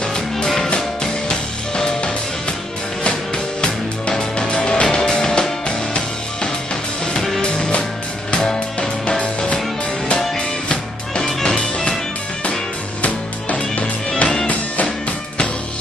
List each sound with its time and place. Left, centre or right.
4.1 s music: left
4.9 s music: left
8.3 s music: left
11.4 s music: left
13.0 s music: left